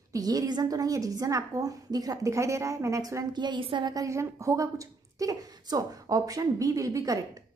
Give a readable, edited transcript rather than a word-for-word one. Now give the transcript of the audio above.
तो ये रीजन तो नहीं है, रीजन आपको दिखाई दे रहा है, मैंने एक्सप्लेन किया, इस तरह का रीजन होगा कुछ, ठीक है। So option B will be correct.